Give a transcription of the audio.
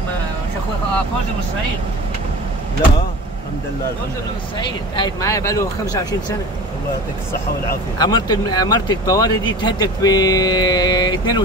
مش أخويا فوزي من الصعيد. لا الحمد لله. فوزي من الصعيد قاعد معايا بقاله 25 سنة. الله يعطيك الصحة والعافية. عمارة الطوارئ دي اتهدت في.